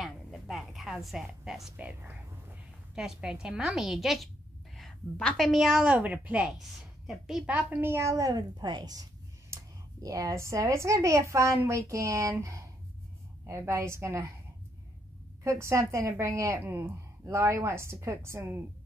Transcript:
Down in the back. How's that? That's better. That's better. Say, Mommy, you're just bopping me all over the place. To be bopping me all over the place. Yeah, so it's going to be a fun weekend. Everybody's going to cook something and bring it, and Laurie wants to cook some.